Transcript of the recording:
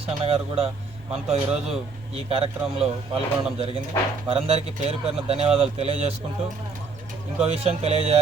అన్న గారు కూడా మనతో ఈరోజు ఈ కార్యక్రమంలో పాల్గొనడం జరిగింది. వారందరికీ పేరు పేరున ధన్యవాదాలు తెలియజేసుకుంటూ ఇంకో విషయం తెలియజేయాలి.